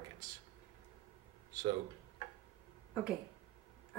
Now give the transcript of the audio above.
So Okay.